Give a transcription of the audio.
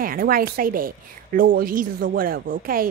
That's why I say that. Lord Jesus or whatever, okay?